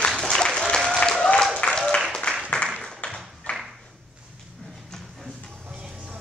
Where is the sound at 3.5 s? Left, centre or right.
Left.